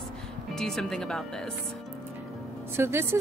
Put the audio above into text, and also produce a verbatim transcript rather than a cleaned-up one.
Do something about this. So this is